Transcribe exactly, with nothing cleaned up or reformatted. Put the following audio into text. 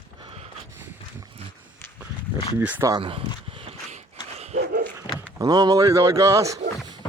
Я собі стану. А ну, малий, давай газ.